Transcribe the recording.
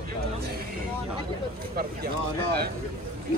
No, no.